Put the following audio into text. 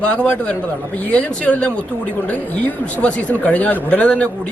ഭാഗമായിട്ട് വരേണ്ടതാണ്. അപ്പോൾ ഈ ഏജൻസികളെല്ലാം ഒത്തുകൂടിക്കൊണ്ട് ഈ ഉത്സവ സീസൺ കഴിഞ്ഞാൽ ഉടനെ തന്നെ കൂടി.